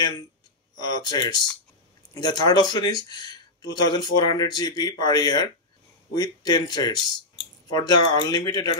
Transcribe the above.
10 threads. The third option is 2400 GB per year with 10 threads. For the unlimited data.